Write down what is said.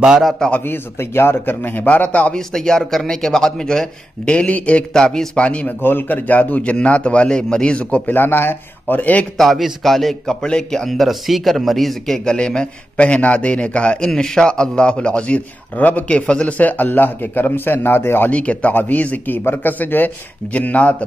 12 तावीज़ तैयार करने हैं। 12 तावीज़ तैयार करने के बाद में जो है डेली एक तावीज़ पानी में घोलकर जादू जन्नात वाले मरीज़ को पिलाना है और एक तावीज़ काले कपड़े के अंदर सीकर मरीज़ के गले में पहना देने का है। इंशाअल्लाहुल अज़ीज़ रब के फजल से, अल्लाह के करम से, नाद अली के तावीज़ की बरकत से जो है जिन्नात।